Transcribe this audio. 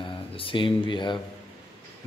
The same we have.